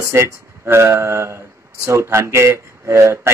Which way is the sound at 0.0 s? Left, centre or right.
Right.